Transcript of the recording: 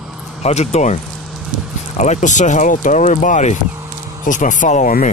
How you doing? I'd like to say hello to everybody who's been following me.